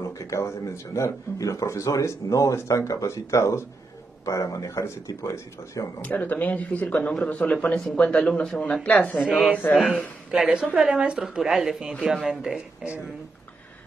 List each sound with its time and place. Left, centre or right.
0.0 s speech: left
5.9 s speech: left
9.2 s speech: centre